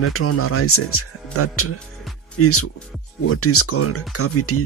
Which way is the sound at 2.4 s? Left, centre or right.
Left.